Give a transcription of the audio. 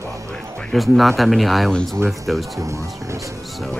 There's not that many islands with those two monsters, so.